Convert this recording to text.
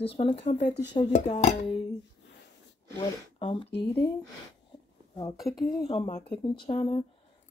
Just want to come back to show you guys what I'm eating or cooking on my cooking channel.